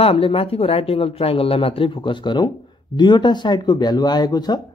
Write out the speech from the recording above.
हामीले माथिको right angle ट्रायंगललाई मात्रै फोकस गरौँ। दुईवटा साइडको भ्यालु आएको छ।